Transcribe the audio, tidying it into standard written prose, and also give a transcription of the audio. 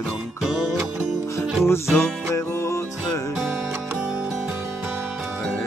Encore vous offrez votre vie.